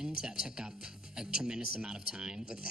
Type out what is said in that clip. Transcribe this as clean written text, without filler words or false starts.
That took up a tremendous amount of time. With